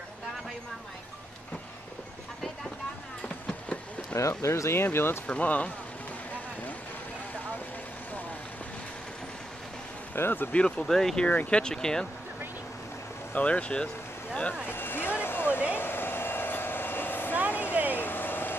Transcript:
Well, there's the ambulance for Mom. Well, it's a beautiful day here in Ketchikan. Oh, there she is. Yeah, it's beautiful, eh? It's sunny day.